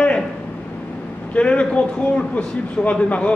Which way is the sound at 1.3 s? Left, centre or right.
Left.